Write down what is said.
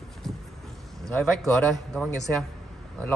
Đấy, vách cửa đây các bác nhìn xem.